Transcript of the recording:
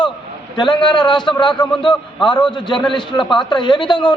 తెలంగాణ రాష్ట్రం రాకముందు ఆ రోజు జర్నలిస్టుల పాత్ర ఏ విధంగా